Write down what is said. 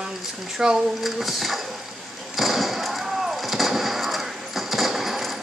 These controls.